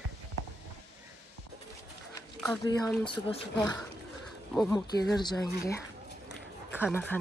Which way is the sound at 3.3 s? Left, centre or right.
Centre.